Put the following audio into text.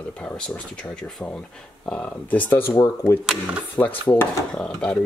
Power source to charge your phone. This does work with the FlexVolt battery.